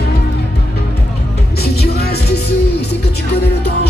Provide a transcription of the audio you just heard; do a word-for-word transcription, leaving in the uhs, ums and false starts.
Si tu restes ici, c'est que tu connais le danger.